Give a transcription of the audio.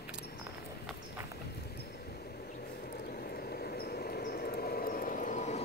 (no speech)